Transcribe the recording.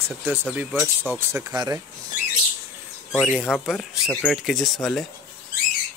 सकते हो सभी बर्ड्स शौक से खा रहे हैं। और यहाँ पर सेपरेट केजेस वाले।